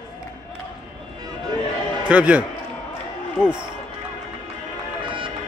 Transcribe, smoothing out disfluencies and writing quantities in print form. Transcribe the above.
Très bien. Ouf.